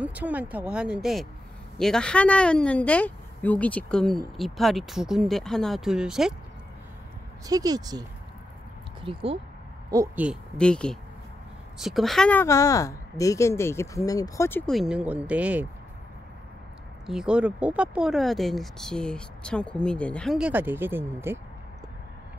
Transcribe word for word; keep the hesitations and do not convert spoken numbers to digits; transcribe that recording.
엄청 많다고 하는데 얘가 하나였는데 여기 지금 이파리 두 군데, 하나 둘 셋, 세 개지. 그리고 어, 얘 네 개. 지금 하나가 네 개인데 이게 분명히 퍼지고 있는 건데 이거를 뽑아 버려야 될지 참 고민되네. 한 개가 네 개 됐는데.